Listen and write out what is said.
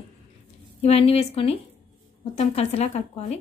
ఇవన్నీ వేసుకొని మొత్తం కలిసేలా కలుపుకోవాలి.